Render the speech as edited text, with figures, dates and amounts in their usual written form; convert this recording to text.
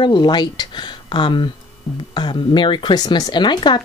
Light Merry Christmas, and I got